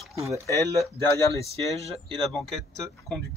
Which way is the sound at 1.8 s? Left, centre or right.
Right.